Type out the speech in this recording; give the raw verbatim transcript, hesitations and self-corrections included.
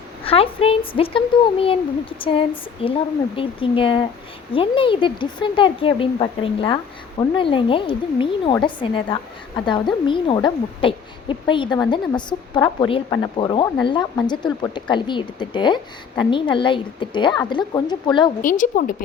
Hi friends, welcome to Umi and Bhoomi Kitchens. எல்லோரும் எப்படி இருக்கீங்க? என்ன இது டிஃப்ரெண்ட்டாக இருக்கே அப்படின்னு பார்க்குறீங்களா? ஒன்றும் இல்லைங்க, இது மீனோட செனை தான், அதாவது மீனோட முட்டை. இப்போ இதை வந்து நம்ம சூப்பராக பொரியல் பண்ண போகிறோம். நல்லா மஞ்சத்தூள் போட்டு கழுவி எடுத்துட்டு, தண்ணி நல்லா இருத்துட்டு, அதில் கொஞ்சம் போல் இஞ்சி பூண்டு.